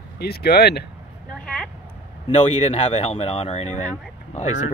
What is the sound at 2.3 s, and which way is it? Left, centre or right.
Speech, left.